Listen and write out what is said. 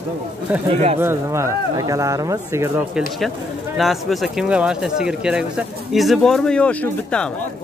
Bo'ldi, mana akalarimiz sigirni olib kelishgan. Nasib bo'lsa, kimga mana shunday sigir kerak bo'lsa, izi bormi yo shu bittami?